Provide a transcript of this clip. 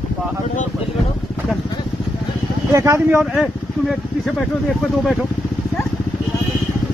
एक आदमी और, तुम एक पीछे बैठो, एक पे दो बैठो।